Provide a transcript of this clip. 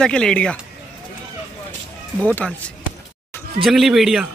जाके लेट गया, बहुत आलसी। जंगली भेड़िया।